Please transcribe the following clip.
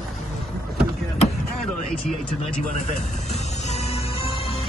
And on 88 to 91 FM.